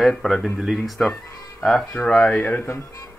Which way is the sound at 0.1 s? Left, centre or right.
Centre.